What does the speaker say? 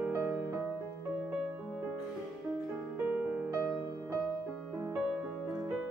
(no speech)